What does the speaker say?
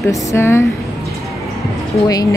Ito sa Uy.